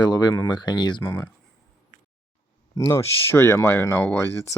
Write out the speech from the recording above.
Силовими механізмами. Ну, що я маю на увазі? Це